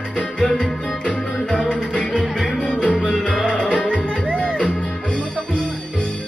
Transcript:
Galing ko gumalaw, di mo biro gumalaw. Kalimutan ko na nga eh.